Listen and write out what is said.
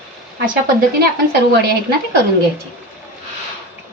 अशा पद्धतीने आपण सर्व वडे आहेत ना ते करून घ्यायचे.